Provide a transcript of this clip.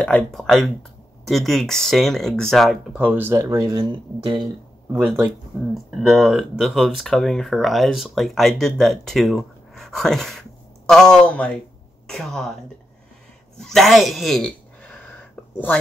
I did the same exact pose that Rayven did with like the hooves covering her eyes. Like, I did that too. Like, oh my god, that hit.